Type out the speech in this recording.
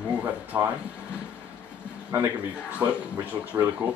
Move at a time. And they can be slipped, which looks really cool.